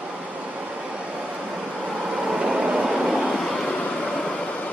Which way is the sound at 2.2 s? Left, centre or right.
Centre.